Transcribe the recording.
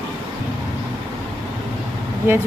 ये।